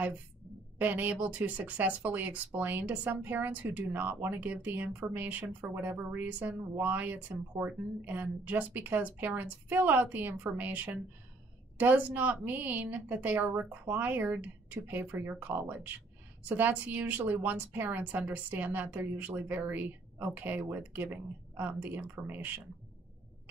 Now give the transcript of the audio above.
I've been able to successfully explain to some parents who do not want to give the information for whatever reason why it's important. And just because parents fill out the information does not mean that they are required to pay for your college. So that's usually, once parents understand that, they're usually very okay with giving the information.